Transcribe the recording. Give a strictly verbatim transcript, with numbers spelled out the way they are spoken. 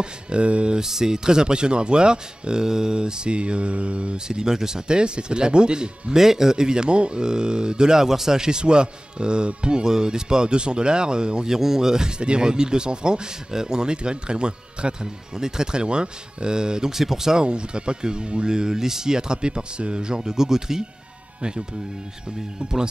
Euh, c'est très impressionnant à voir, euh, c'est euh, c'est de l'image de synthèse, c'est très très beau. Télé. Mais euh, évidemment, euh, de là à voir ça chez soi euh, pour, euh, n'est-ce pas, deux cents dollars euh, environ, euh, c'est-à-dire Oui. mille deux cents francs, euh, on en est quand même très loin. Très très loin. On est très très loin. Euh, donc c'est pour ça, on voudrait pas que vous le laissiez attraper par ce genre de gogoterie. Ouais. Si on peut exprimer. Pour l'instant.